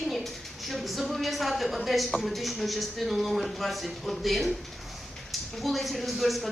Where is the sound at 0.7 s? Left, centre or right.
Centre.